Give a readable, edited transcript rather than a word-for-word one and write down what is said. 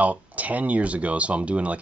10 years ago, so I'm doing like